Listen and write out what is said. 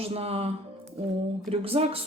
Можна у рюкзак.